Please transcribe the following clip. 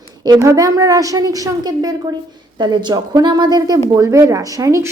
এভাবে আমরা রাসায়নিক সংকেত বের করি। তাহলে যখন আমাদেরকে বলবে রাসায়নিক